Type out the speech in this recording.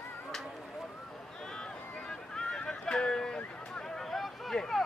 Yeah.